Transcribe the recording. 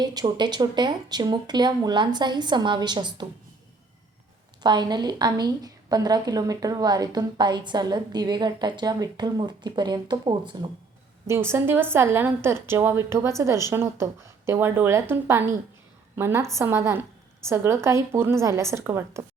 छोट्या छोट्या चिमुकल्या मुलांचाही समावेश असतो. फायनली आम्ही 15 किलोमीटर वारीतून पायी चालत दिवेघाटाच्या विठ्ठल मूर्तीपर्यंत पोहोचलो. दिवसेंदिवस चालल्यानंतर जेव्हा विठोबाचं दर्शन होतं तेव्हा डोळ्यातून पाणी, मनात समाधान, सगळं काही पूर्ण झाल्यासारखं वाटतं.